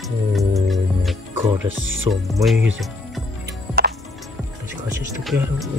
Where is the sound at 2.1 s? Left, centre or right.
Centre.